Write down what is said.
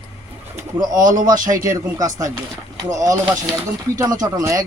পুরো all over শাড়িটা এরকম কাজ থাকবে, পুরো অল ওভার শাড়ি একদম পিটানো চটানো।